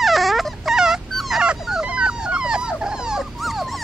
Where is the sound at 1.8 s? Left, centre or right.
Centre.